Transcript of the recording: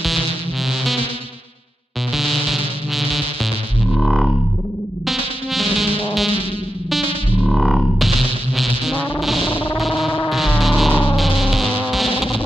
(no speech)